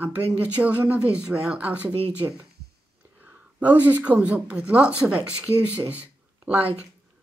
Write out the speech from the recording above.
and bring the children of Israel out of Egypt. Moses comes up with lots of excuses, like,